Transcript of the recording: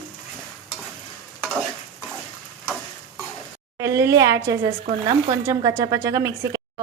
వెల్లుల్లి యాడ్ చేసేసుకుందాం. కొంచెం కచ్చపచ్చగా మిక్సీ.